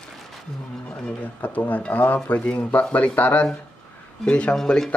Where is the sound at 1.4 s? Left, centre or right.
Left.